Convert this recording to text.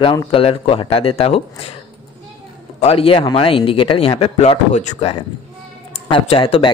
Background colour को हटा देता हूँ और ये हमारा इंडिकेटर यहाँ पे प्लॉट हो चुका है। आप चाहे तो।